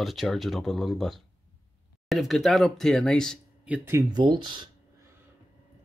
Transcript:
Got to charge it up a little bit. I've got that up to a nice 18 volts.